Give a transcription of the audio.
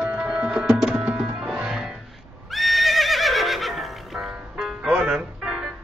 Ko nan.